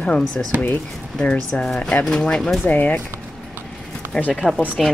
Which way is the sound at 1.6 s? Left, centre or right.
Centre.